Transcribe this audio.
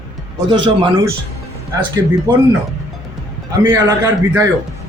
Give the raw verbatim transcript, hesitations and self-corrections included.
অথচ মানুষ আজকে বিপন্ন। আমি এলাকার বিধায়ক।